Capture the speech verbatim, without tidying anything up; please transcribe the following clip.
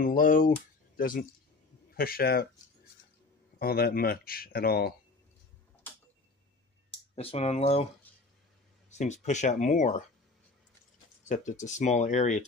Low doesn't push out all that much at all. This one on low seems to push out more, except it's a smaller area.